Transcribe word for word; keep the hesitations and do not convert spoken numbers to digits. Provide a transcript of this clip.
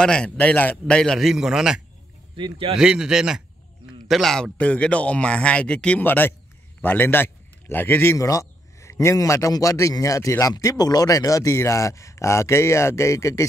Này, đây là đây là rin của nó này. Rin trên. Rin trên này. Ừ. Tức là từ cái độ mà hai cái kiếm vào đây và lên đây là cái rin của nó. Nhưng mà trong quá trình thì làm tiếp một lỗ này nữa thì là à, cái cái cái cái.